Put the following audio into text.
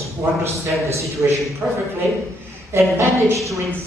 Who understand the situation perfectly and managed to